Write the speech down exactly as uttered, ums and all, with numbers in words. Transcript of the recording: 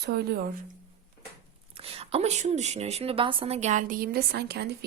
Söylüyor. Ama şunu düşünüyor. Şimdi ben sana geldiğimde sen kendi